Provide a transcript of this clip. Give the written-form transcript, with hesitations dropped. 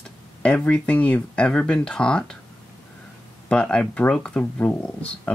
Everything you've ever been taught, but I broke the rules.